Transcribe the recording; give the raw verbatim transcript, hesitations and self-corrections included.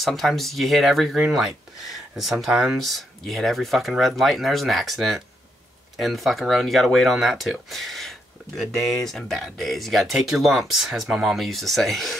Sometimes you hit every green light, and sometimes you hit every fucking red light and there's an accident in the fucking road, and you gotta wait on that too. Good days and bad days. You gotta take your lumps, as my mama used to say.